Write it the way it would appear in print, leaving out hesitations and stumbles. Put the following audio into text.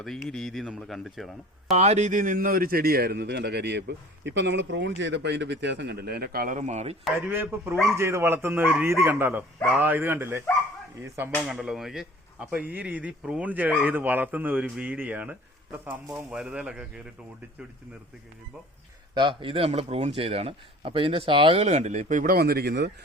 അത് ഈ രീതി നമ്മൾ കണ്ടിച്ചതാണ്. ആ രീതി നിന്ന ഒരു ചെടിയായിരുന്നു ഇത് കണ്ട കരിവേപ്പ്. ഇപ്പം നമ്മൾ പ്രൂൺ ചെയ്തപ്പോൾ അതിന്റെ വ്യത്യാസം കണ്ടില്ലേ, അതിന്റെ കളർ മാറി. കരിവേപ്പ് പ്രൂൺ ചെയ്ത് വളർത്തുന്ന ഒരു രീതി കണ്ടാലോ, ഇത് കണ്ടില്ലേ, ഈ സംഭവം കണ്ടല്ലോ നോക്കി. അപ്പൊ ഈ രീതി പ്രൂൺ ചെയ്ത് വളർത്തുന്ന ഒരു വീഡിയാണ്. സംഭവം വലുതലൊക്കെ കയറിയിട്ട് ഒടിച്ചൊടിച്ച് നിർത്തി കഴിയുമ്പോൾ ഇത് നമ്മൾ പ്രൂൺ ചെയ്താണ്. അപ്പോൾ ഇതിന്റെ ശാഖകൾ കണ്ടില്ലേ, ഇപ്പോൾ ഇവിടെ വന്നിരിക്കുന്നത്.